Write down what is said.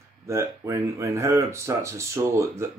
That when Howard starts his solo,